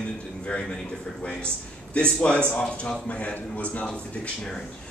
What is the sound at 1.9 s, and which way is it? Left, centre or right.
Speech, left.